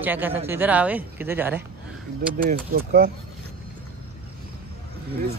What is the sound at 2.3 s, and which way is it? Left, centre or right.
Speech, right.